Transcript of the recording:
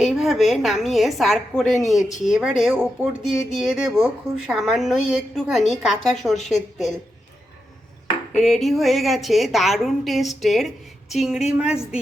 এইভাবে নামিয়ে সার্ভ করে নিয়েছি। এবারে ওপর দিয়ে দিয়ে দেব খুব সামান্যই একটুখানি কাঁচা সর্ষের তেল। রেডি হয়ে গেছে দারুণ টেস্টের চিংড়ি মাছ।